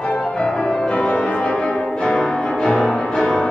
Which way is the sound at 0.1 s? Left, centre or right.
Centre.